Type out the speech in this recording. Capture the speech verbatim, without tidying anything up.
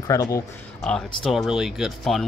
Incredible. Uh, it's still a really good, fun.